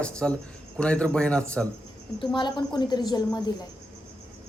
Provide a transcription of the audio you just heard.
असाल, कुणाची तर बहीण असाल. पण तुम्हाला पण कोणीतरी जन्म दिलाय.